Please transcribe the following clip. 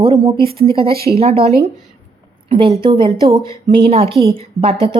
మోపిస్తుంది కదా షీలా డార్లింగ్. వెళ్తూ వెళ్తూ మీనాకి భర్తతో.